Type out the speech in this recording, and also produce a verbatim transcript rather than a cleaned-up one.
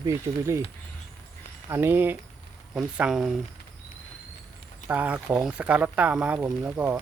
บี้จูบิลี่ อันนี้ ผมสั่ง ตาของสกาลอตต้ามาครับผมแล้วก็